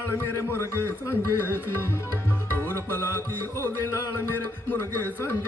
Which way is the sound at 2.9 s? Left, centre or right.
Left.